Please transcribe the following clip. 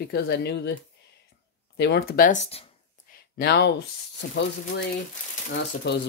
because I knew that they weren't the best. Now, supposedly, not supposedly.